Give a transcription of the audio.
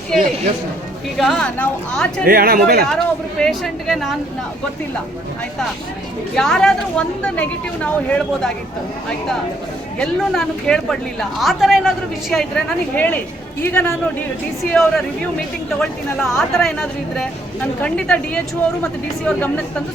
ಕೇಳಿ, ಈಗ ನಾವು ಆಚೆ ಯಾರೋ ಒಬ್ರು ಪೇಷಂಟ್ಗೆ ನಾನು ಗೊತ್ತಿಲ್ಲ, ಆಯ್ತಾ? ಯಾರಾದ್ರೂ ಒಂದು ನೆಗೆಟಿವ್ ನಾವು ಹೇಳ್ಬೋದಾಗಿತ್ತು, ಆಯ್ತಾ? ಎಲ್ಲೂ ನಾನು ಕೇಳ್ಪಡ್ಲಿಲ್ಲ. ಆ ಥರ ಏನಾದರೂ ವಿಷಯ ಇದ್ರೆ ನನಗೆ ಹೇಳಿ. ಈಗ ನಾನು DC ಅವರ ರಿವ್ಯೂ ಮೀಟಿಂಗ್ ತಗೊಳ್ತೀನಲ್ಲ, ಆ ಥರ ಏನಾದರೂ ಇದ್ರೆ ನಾನು ಖಂಡಿತ DHO ಅವರು ಮತ್ತು DC ಅವ್ರ ಗಮನಕ್ಕೆ ತಂದು.